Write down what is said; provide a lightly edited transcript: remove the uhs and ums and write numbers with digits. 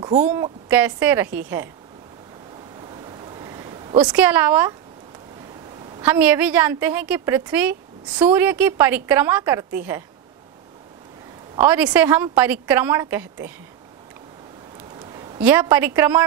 घूम कैसे रही है। उसके अलावा हम ये भी जानते हैं कि पृथ्वी सूर्य की परिक्रमा करती है और इसे हम परिक्रमण कहते हैं। यह परिक्रमण